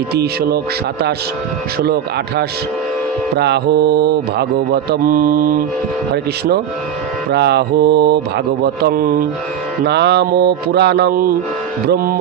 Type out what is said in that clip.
ইতি শ্লোক 27, শ্লোক 28। প্রাহ ভাগবতম। হরে কৃষ্ণ। প্রাহ ভাগবতং নাম পুরাণং ব্রহ্ম।